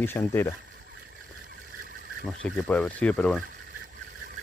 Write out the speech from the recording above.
Entera. No sé qué puede haber sido, pero bueno.